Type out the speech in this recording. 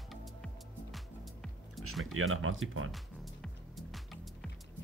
Es schmeckt eher nach Marzipan.